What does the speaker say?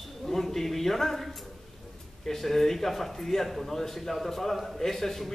Multimillonario que se dedica a fastidiar, por no decir la otra palabra. Ese es su